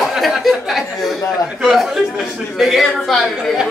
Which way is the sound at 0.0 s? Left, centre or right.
Centre.